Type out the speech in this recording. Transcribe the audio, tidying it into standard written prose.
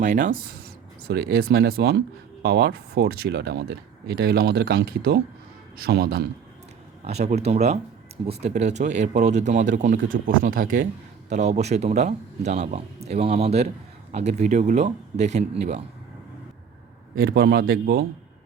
Minus, sorry, S minus one power four ছিল এটা আমাদের। এটা হলো আমাদের কাঙ্ক্ষিত সমাধান। আশা করি তোমরা বুঝতে পেরেছো। এরপরও যদি তোমাদের কোনো কিছু প্রশ্ন থাকে, তাহলে অবশ্যই তোমরা জানাবা এবং আমাদের আগের ভিডিওগুলো দেখে নিবা। এরপর আমরা দেখব।